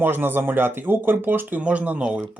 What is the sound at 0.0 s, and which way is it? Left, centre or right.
Speech, right.